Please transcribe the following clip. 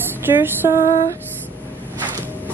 Worcester sauce.